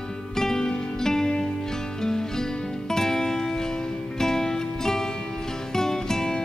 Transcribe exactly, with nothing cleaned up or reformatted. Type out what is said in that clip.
(no speech)